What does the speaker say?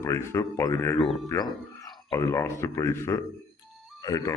Price 17 ഉറുപ്യ. അത് last price ആയിട്ടാണ്.